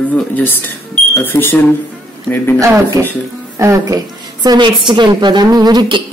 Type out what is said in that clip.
Just official, maybe not official. Okay, so next కి వెళ్ళిపోదాం.